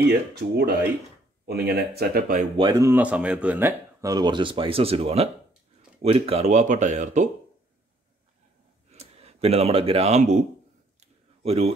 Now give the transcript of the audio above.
നെയ്യ് ചൂടായി ഒന്നിങ്ങനെ സെറ്റപ്പായി വരുന്ന സമയത്ത് തന്നെ നമ്മൾ കുറച്ച് സ്പൈസസ് ഇടുവാണ്. ഒരു കറുവാപ്പട്ട ചേർത്തു. പിന്നെ നമ്മുടെ ഗ്രാമ്പു ഒരു